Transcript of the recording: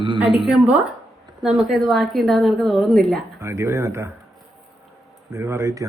അടിക്കുമ്പോ നമുക്കിത് ബാക്കി ഉണ്ടാവുന്ന എനിക്ക് തോന്നുന്നില്ല. അടിപൊളിയാണ് കേട്ടാ, ഇതൊരു വെറൈറ്റി.